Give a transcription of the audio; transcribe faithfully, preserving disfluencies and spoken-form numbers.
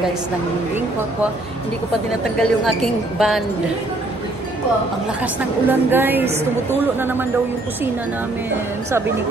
Guys, ng Hinding Kwakwa. Hindi ko pa tinatanggal yung aking band. Ang lakas ng ulan, guys. Tumutulo na naman daw yung kusina namin. Sabi ni